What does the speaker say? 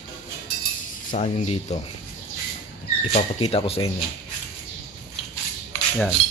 Saan yun dito? Ipapakita ko sa inyo. Yan.